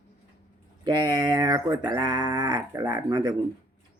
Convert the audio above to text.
แก่ก็ตลาด ตลาดมาแต่พุ่น